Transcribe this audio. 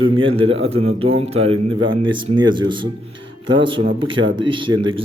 Yerlere adını, doğum tarihini ve anne ismini yazıyorsun. Daha sonra bu kağıdı iş yerinde güzel